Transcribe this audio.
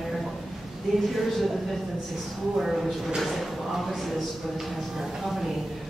The interiors of the fifth and sixth floor, which were the executive offices for the Transparent Company,